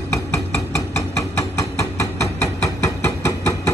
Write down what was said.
(no speech)